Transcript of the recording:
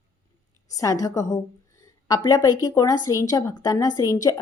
साधक हो, आपल्यापैकी कोणा श्रींच्या भक्तांना श्रींचे.